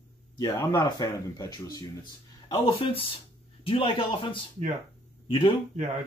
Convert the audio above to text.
Yeah, I'm not a fan of impetuous units. Elephants? Do you like elephants? Yeah. You do? Yeah, I